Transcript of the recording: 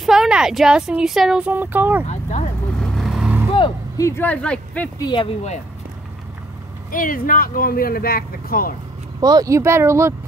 Phone at, Justin? You said it was on the car. I thought it would be. Bro, he drives like 50 everywhere. It is not going to be on the back of the car. Well, you better look.